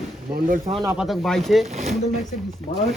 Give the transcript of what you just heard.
Mondal sound আপাতত বাইছে।